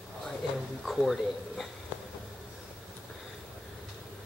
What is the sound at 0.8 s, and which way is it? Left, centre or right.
Speech, centre.